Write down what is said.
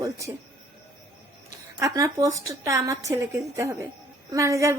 বলছে, আপনার পোস্টটা আমার ছেলেকে দিতে হবে। ম্যানেজার।